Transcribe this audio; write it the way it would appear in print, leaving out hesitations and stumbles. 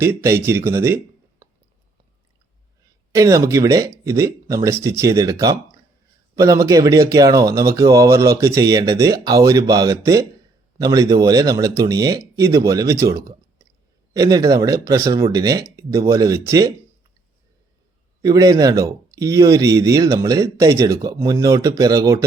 തയ്ച്ചിരിക്കുന്നത്. ഇനി നമുക്കിവിടെ ഇത് നമ്മൾ സ്റ്റിച്ച് ചെയ്തെടുക്കാം. അപ്പോൾ നമുക്ക് എവിടെയൊക്കെയാണോ നമുക്ക് ഓവർലോക്ക് ചെയ്യേണ്ടത് ആ ഒരു ഭാഗത്ത് നമ്മൾ ഇതുപോലെ നമ്മുടെ തുണിയെ ഇതുപോലെ വെച്ച് കൊടുക്കുക. എന്നിട്ട് നമ്മുടെ പ്രഷർ വുഡിനെ ഇതുപോലെ വെച്ച് ഇവിടെ നിന്ന് കണ്ടോ ഈ ഒരു രീതിയിൽ നമ്മൾ തയ്ച്ചെടുക്കുക. മുന്നോട്ട് പിറകോട്ട്.